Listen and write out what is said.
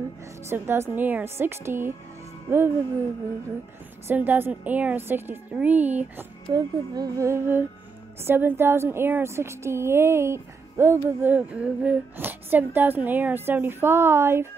7,860, 7,863, 7,868, 7,875.